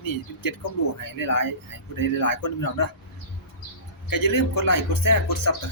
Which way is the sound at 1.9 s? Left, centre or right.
Left.